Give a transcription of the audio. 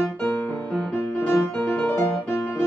(no speech)